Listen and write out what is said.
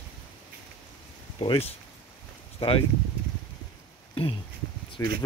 Boys, stay. See the